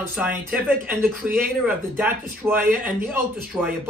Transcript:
Scientific and the creator of the DAT Destroyer and the Oak Destroyer.